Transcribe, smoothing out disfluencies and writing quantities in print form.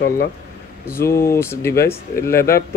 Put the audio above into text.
মাশাআল্লাহ, জোস device, leather তো।